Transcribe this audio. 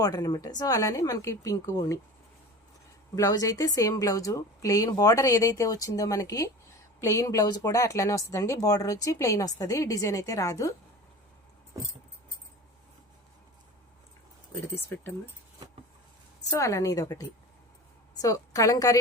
Border అనమాట. So అలానే మనకి పింక్ ఓణి బ్లౌజ్ అయితే same blouse, plain border ఏదైతే వచ్చిందో మనకి ప్లెయిన్ బ్లౌజ్ కూడా అట్లానే వస్తుందండి. బార్డర్ వచ్చి ప్లెయిన్ వస్తుంది, డిజైన్ అయితే రాదు. విడదీసి పెట్టమ్మా. సో అలానే ఇది ఒకటి. సో కలంకారీ.